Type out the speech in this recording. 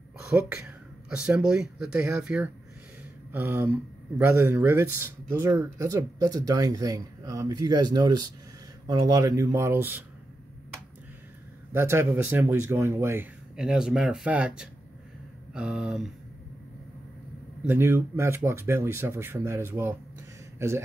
Hook assembly that they have here, rather than rivets. That's a dying thing. If you guys notice on a lot of new models, that type of assembly is going away. And as a matter of fact, the new Matchbox Bentley suffers from that as well, as it